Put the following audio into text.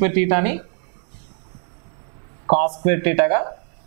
టీటాని cos square టీటాగా.